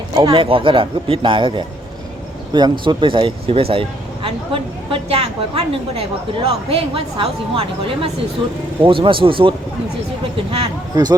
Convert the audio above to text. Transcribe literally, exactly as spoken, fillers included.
เอาแม็กออกก็ได้คือปิดหน้าก็แกคือยังสุดไปใส่สิไปใส่ อันเพิ่นเพิ่นจ้างข่อยพันหนึ่งเพิ่นให้ข่อยขึ้นร้องเพลงวันเสาร์สิฮอดนี่ข่อยเลยมาซื้อสุด โอ้สิมาสู้สุด อืมซื้อสุดไปขึ้นห้าน คือสุด.